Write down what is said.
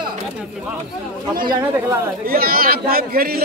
पूजा नहीं देखला।